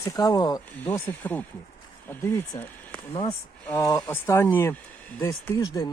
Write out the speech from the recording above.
Цікаво, досить крупні. От дивіться, у нас останні десь тиждень.